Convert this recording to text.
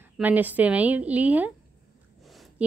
मैंने सेवई ली है।